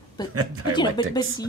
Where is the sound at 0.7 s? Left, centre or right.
Centre.